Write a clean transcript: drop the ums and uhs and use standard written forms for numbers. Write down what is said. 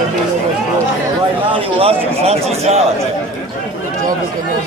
Ovaj mali ulazi u sasvim zdrava.